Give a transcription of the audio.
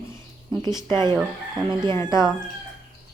നിങ്ങൾക്ക് ഇഷ്ടമായോ? കമൻറ്റ് ചെയ്യണം കേട്ടോ.